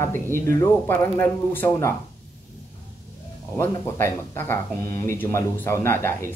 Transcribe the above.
Ating idolo parang nalulusaw na. O, wag na po tayo magtaka kung medyo malusaw na dahil